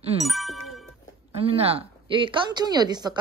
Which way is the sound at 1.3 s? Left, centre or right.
Right.